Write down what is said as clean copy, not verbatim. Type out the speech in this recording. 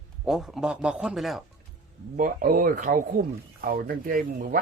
โอ้บอกคนไปแล้ว บ่โอ้ยเขาคุ้มเอาตั้งแต่มื้อว